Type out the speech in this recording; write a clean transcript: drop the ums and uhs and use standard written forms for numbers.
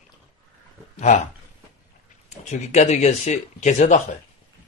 Hə. Çünki Qədir gecəsi gecədir axı.